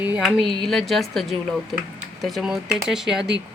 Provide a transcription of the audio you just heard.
आम्ही हिला जास्त जीव लावतोय, त्याच्यामुळं त्याच्याशी अधिक.